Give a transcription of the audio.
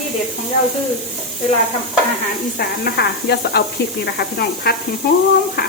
ที่เด็ดของเราคือเวลาทำอาหารอีสานนะคะยาจะเอาพริกนี่นะคะพี่น้องผัดให้หอมค่ะ